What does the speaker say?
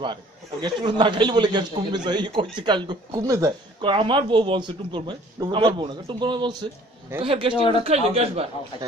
বাড়ে, গ্যাস্ট্রিক ওষুধ না খাইলে বলে গ্যাস কমে যায়। এই কইছে কাল। কমে যায়। কয় আমার বউ বলছে টুম্পর ভাই, আমার বউ না, টুম্পর ভাই বলছে, হ্যাঁ গ্যাস্ট্রিক ওষুধ খাইলে গ্যাস বাড়ে।